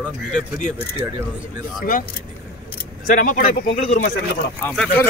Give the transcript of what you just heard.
மிகப்பெரிய வெற்றி அடையணும்னு சொல்லி நான் வேண்டிக்கிறேன். சார், நம்ம படம் இப்போ பொங்கலுக்கு வருமா சார் இந்த படம்? ஆமாம்.